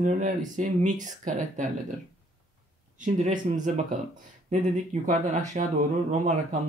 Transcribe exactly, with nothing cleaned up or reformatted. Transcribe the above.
Sinirler ise mix karakterlidir. Şimdi resmimize bakalım. Ne dedik? Yukarıdan aşağı doğru Roma rakamları.